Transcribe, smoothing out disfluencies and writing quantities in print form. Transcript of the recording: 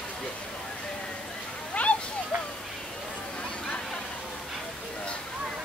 Yuk. Nah.